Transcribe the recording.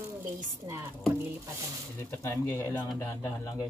Base na paglilipatan. Ilipat namin guys, kailangan dahan-dahan lang guys.